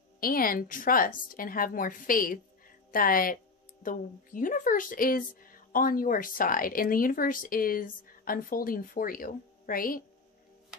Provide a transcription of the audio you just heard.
And trust and have more faith that the universe is on your side and the universe is unfolding for you, right?